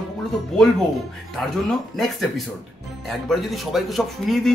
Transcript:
গল্পগুলো তো বলবো, তার জন্য নেক্সট এপিসোড। একবার যদি সবাইকে সব শুনিয়ে দিই।